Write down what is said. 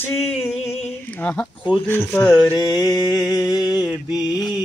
खुद फरेबी।